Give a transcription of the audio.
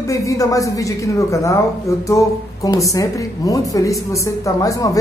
Bem-vindo a mais um vídeo aqui no meu canal. Eu tô, como sempre, muito feliz que você está mais uma vez.